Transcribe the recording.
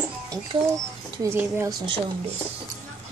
And go to Xavier house and show him this.